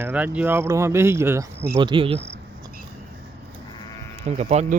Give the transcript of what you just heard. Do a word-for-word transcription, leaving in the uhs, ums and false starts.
રાજ્ય આપણો બેસી ગયો છે, ઊભો થયો છે, કેમ કે પગ.